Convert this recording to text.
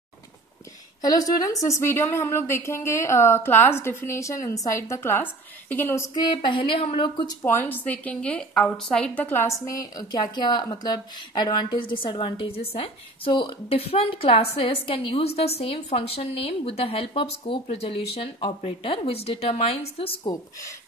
Hello students, इस video में हम लोग देखेंगे class definition inside the class, लेकिन उसके पहले हम लोग कुछ पॉइंट्स देखेंगे outside the class में क्या क्या मतलब एडवांटेज डिसएडवांटेजेस हैं। So different classes can use the same function name with the help of scope resolution operator which determines the scope.